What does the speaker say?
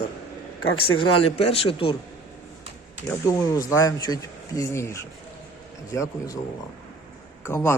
Как сыграли перший тур, я думаю, узнаем чуть пізніше. Дякую за увагу. Команда.